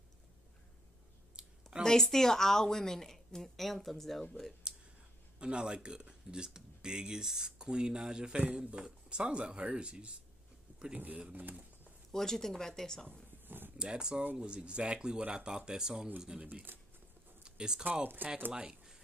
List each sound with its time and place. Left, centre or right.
1.4 s a sound: right
1.8 s a woman's voice: centre
5.4 s speech: right
10.7 s a sound: right
11.3 s speech: right
12.1 s a woman's voice: centre
13.7 s speech: right
16.4 s speech: right
17.5 s speech: centre
18.0 s speech: right
18.5 s speech: centre